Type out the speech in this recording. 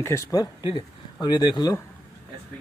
पर, ठीक है। और ये देख लो।